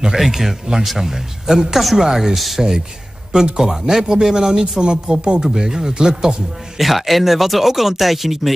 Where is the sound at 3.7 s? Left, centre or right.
Centre.